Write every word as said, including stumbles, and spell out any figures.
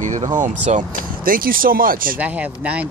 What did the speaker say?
Needed a home. So thank you so much. Because I have nine.